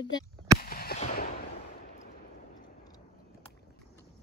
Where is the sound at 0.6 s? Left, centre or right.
Left.